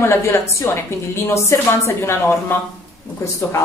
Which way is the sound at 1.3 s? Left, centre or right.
Left.